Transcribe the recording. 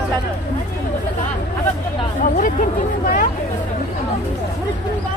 우리 팀 찍는 거야? 우리 팀.